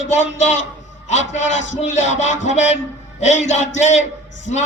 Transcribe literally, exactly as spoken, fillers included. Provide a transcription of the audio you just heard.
বন্ধ। আপনারা শুনলে অবাক হবেন, এই রাজ্যে।